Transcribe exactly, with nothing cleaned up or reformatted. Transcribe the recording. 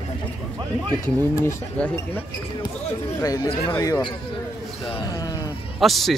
Kitininis gahi kina. Riley Tenorio. Assis.